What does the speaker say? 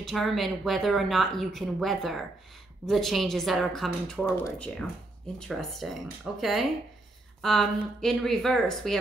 Determine whether or not you can weather the changes that are coming towards you. Interesting. Okay. In reverse, we